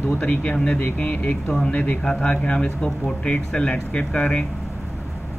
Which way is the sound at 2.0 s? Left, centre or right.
Centre.